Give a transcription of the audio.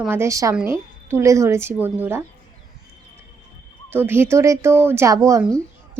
তোমাদের সামনে তুলে ধরেছি বন্ধুরা। তো ভেতরে তো যাব আমি।